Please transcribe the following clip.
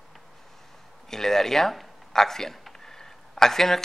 Y le daría acción. Acción.